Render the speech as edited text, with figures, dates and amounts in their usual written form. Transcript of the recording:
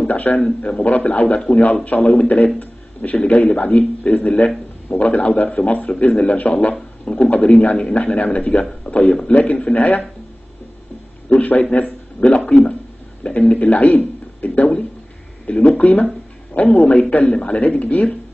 عشان مباراة العودة هتكون ان شاء الله يوم الثلاث، مش اللي جاي، اللي بعديه بإذن الله، مباراة العودة في مصر بإذن الله ان شاء الله، ونكون قادرين يعني ان إحنا نعمل نتيجة طيبة. لكن في النهاية دول شوية ناس بلا قيمة، لأن اللعيب الدولي اللي له قيمة عمره ما يتكلم على نادي كبير.